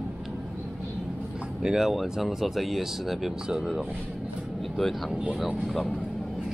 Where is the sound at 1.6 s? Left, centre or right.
Centre.